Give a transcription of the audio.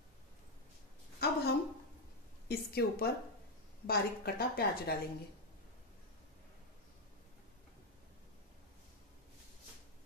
अब हम इसके ऊपर बारीक कटा प्याज डालेंगे।